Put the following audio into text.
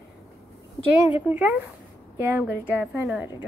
James, you can drive? Yeah, I'm gonna drive. I know how to drive.